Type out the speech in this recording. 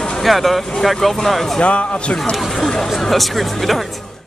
Ja, daar ga ik wel vanuit. Ja, absoluut. Dat is goed, bedankt.